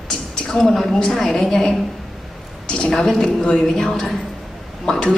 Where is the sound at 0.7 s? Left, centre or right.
Centre.